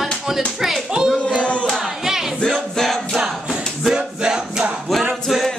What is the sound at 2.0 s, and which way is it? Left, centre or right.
A capella, centre.